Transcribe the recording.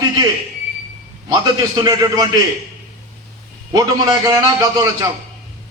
పార్టీకి మద్దతు ఇస్తున్నటువంటి కూటమి నాయకులైనా గతంలో.